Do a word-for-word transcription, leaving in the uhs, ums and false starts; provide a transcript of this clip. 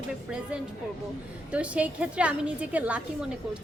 Present করব। তো সেই ক্ষেত্রে আমি নিজেকে লাকি মনে করছি।